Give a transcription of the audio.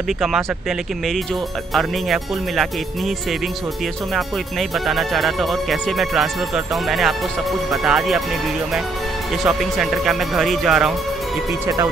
भी कमा सकते हैं, लेकिन मेरी जो अर्निंग है कुल मिला के इतनी ही सेविंग्स होती है। सो मैं आपको इतना ही बताना चाह रहा था और कैसे मैं ट्रांसफ़र करता हूँ मैंने आपको सब कुछ बता दिया अपने वीडियो में। ये शॉपिंग सेंटर क्या मैं घर ही जा रहा हूँ, ये पीछे था।